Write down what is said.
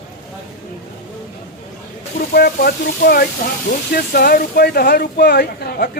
रुपये, 5 रुपये, 206 रुपये, 10 रुपये, 11.